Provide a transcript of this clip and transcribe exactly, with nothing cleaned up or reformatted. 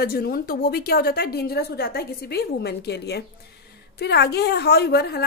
जुनून, तो वो भी क्या हो जाता है, डेंजरस हो जाता है किसी भी वुमेन के लिए। फिर आगे है हाउएवर।